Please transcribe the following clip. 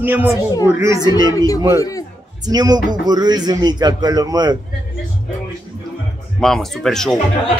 Ține-mă buburuzule mic, mă. Ține-mă buburuzul mic acolo, mă. Mamă, super show.